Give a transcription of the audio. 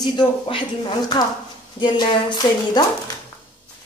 نزيدو واحد المعلقة ديال السنيده.